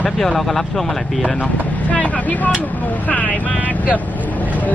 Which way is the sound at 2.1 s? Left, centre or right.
Left.